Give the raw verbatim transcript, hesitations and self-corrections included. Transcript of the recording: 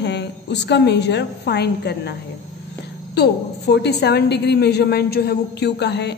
है उसका measure find करना है। तो सैंतालीस डिग्री मेजरमेंट जो है वो Q का है।